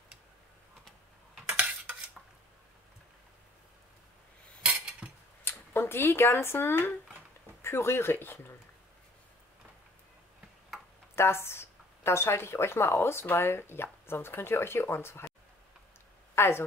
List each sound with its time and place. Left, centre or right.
4.6 s cutlery: centre
5.4 s speech: left
11.1 s a woman's voice: left
16.3 s speech: left